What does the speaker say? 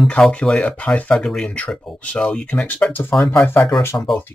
Calculate a Pythagorean triple. So you can expect to find Pythagoras on both your